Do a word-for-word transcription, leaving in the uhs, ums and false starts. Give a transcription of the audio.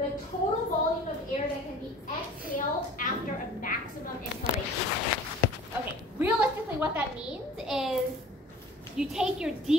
The total volume of air that can be exhaled after a maximum inhalation. Okay, realistically what that means is you take your deep